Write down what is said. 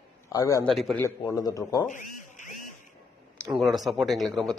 ஆகவே அந்த அடிப்படையில் கொண்டு வந்துட்டுருக்கோம். உங்களோட சப்போர்ட் எங்களுக்கு ரொம்ப.